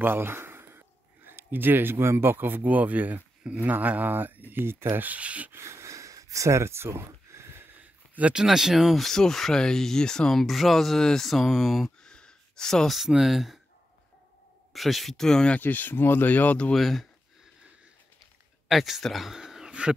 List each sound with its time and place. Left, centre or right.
0.0 s speech: right
4.9 s speech: right
5.6 s a sound: right
7.7 s a sound: right
8.5 s speech: centre
10.4 s speech: centre
12.0 s a sound: centre
12.9 s speech: centre
14.7 s speech: centre
15.6 s speech: left
16.7 s speech: centre
18.7 s speech: centre
19.3 s a sound: centre